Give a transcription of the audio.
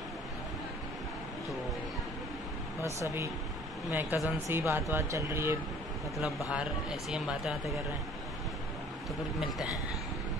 तो बस अभी मैं कज़न से ही बात बात चल रही है, मतलब बाहर ऐसी हम बातें बातें कर रहे हैं, तो फिर मिलते हैं।